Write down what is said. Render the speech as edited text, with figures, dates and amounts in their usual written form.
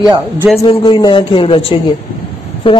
या जैस्मिन कोई नया खेल रचेंगे। फिर।